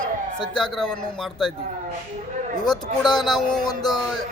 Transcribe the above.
ಸತ್ಯಾಗ್ರಹವನ್ನು ಮಾಡ್ತಾಯಿದ್ದೀವಿ. ಇವತ್ತು ಕೂಡ ನಾವು ಒಂದು.